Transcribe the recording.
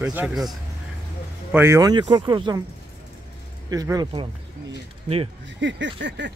Veći grad. Pa i on je, koliko znam, iz Bele Palanke. Nije. Nije.